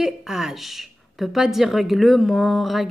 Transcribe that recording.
H. On ne peut pas dire règlement.